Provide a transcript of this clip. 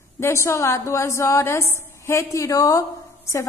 Deixou lá 2 horas, retirou, você